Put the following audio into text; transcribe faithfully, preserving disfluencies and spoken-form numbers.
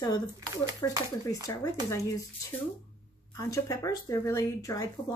So the first peppers we start with is I use two ancho peppers. They're really dried poblano.